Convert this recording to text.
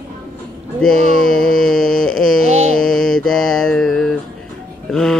D, E, D, R.